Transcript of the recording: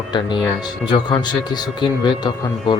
নিয়ে আসি। যখন সে কিছু কিনবে তখন।